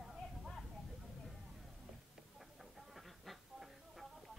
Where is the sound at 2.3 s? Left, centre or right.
Centre.